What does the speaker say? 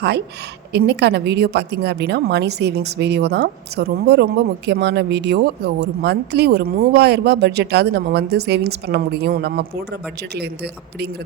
Hi, இன்றைக்கான video பார்த்தீங்க அப்படின்னா மணி சேவிங்ஸ் வீடியோ தான். ஸோ ரொம்ப ரொம்ப முக்கியமான வீடியோ. ஒரு மந்த்லி ஒரு 3000 ரூபாய் பட்ஜெட்டாவது நம்ம வந்து சேவிங்ஸ் பண்ண முடியும் நம்ம போடுற பட்ஜெட்லேருந்து அப்படிங்கிறது.